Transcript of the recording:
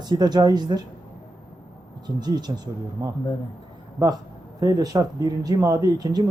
De caizdir. İkinci için söylüyorum ha. Bele. Bak, fiil şart birinci madi, ikinci.